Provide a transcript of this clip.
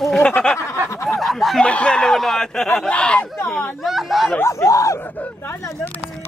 May nalunod. Lamig. Lamig.